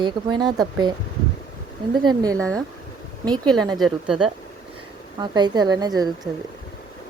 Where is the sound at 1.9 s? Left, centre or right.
Centre.